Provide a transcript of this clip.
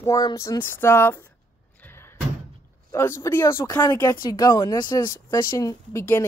Worms and stuff. Those videos will kind of get you going. This is fishing beginning.